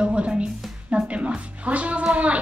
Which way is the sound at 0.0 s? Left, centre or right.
Right.